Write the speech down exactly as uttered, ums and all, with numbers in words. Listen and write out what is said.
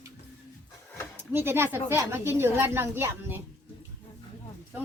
มีแต่น่าแซ่บๆมากินอยู่เฮือนน้องเยี่ยมนี่